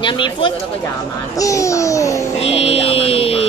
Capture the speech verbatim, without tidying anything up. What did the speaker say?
Yummy food? 廿萬十幾萬。咦。